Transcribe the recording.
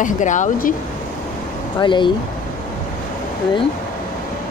Ground. Olha aí. Tá vendo?